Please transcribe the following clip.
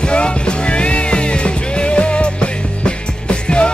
Don't.